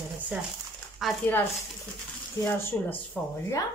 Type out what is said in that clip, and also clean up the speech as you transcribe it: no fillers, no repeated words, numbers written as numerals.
A tirar su la sfoglia.